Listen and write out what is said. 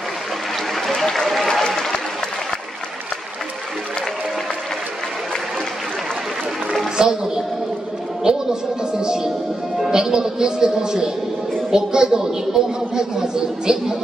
最後に大野奨太選手、谷本圭介投手へ北海道日本ハムファイターズ全監督。